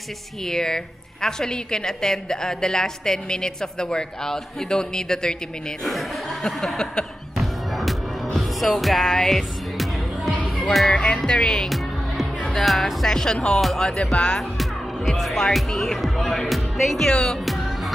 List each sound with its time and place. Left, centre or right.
0.5 s a woman's voice: centre
5.9 s a woman's voice: centre
7.3 s music: centre
10.4 s music: centre
10.9 s a woman's voice: left
11.7 s music: centre
13.1 s a woman's voice: centre
13.6 s speech: centre
13.8 s speech: centre
14.6 s speech: centre